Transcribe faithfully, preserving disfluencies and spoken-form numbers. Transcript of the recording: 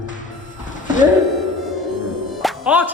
아.